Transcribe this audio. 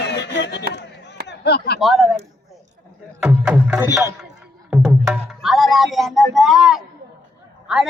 போல வேண்டும். தெரியாது. அலறாது என்ன.